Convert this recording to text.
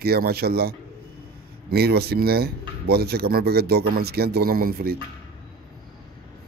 किया माशाल्लाह। मीर वसीम ने बहुत अच्छे कमेंट पे दो कमेंट्स किए हैं, दोनों मुनफरिद।